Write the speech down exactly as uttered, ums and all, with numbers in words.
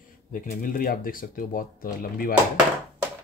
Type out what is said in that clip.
देखने मिल रही है, आप देख सकते हो बहुत लंबी वायर है।